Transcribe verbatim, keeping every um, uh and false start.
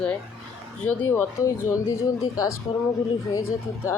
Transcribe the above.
যায়। যদি অতই জলদি জলদি কাজকর্মগুলি হয়ে যেত তা।